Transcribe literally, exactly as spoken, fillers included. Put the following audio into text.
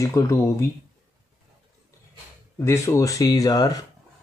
Equal to O B. This O C is R.